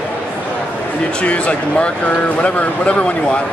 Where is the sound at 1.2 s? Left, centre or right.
Left.